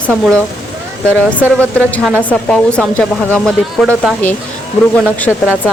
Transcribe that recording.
पावसामुळं. तर सर्वत्र छान असा पाऊस आमच्या भागामध्ये पडत आहे मृग नक्षत्राचा.